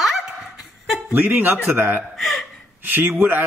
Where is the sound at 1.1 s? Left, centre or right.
Right.